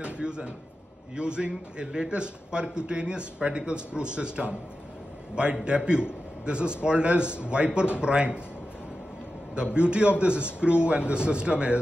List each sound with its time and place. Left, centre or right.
0.0 s a man's voice: right
9.6 s a man's voice: right